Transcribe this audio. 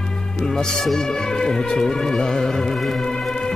Nasıl unuturlar?